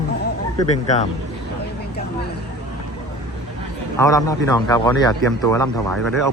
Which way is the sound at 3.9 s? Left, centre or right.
Centre.